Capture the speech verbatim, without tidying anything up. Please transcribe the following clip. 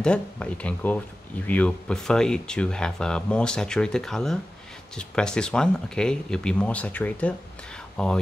But you can go, if you prefer it to have a more saturated color, just press this one, okay, it'll be more saturated. Or